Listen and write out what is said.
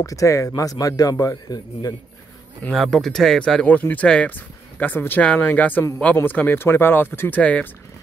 The tabs. My dumb butt. I broke the tabs. I had to order some new tabs. Got some for China and got some other ones coming in. $25 for two tabs.